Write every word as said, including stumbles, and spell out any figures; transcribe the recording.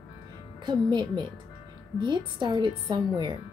Commitment. Get started somewhere.